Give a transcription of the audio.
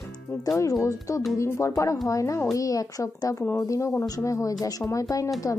তো ওই রোজ তো দুদিন পর পর হয় না, ওই এক সপ্তাহ 15 দিনও কোনো সময় হয়ে যায়, সময় পাই না তো।